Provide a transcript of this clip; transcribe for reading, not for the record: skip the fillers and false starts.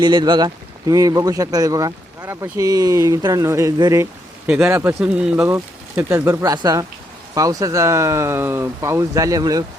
आहेत बघा, तुम्ही बघू शकता ते बघा घरापाशी मित्रांनो हे घर आहे. हे घरापासून बघू शकतात भरपूर असा पावसाचा पाऊस झाल्यामुळे.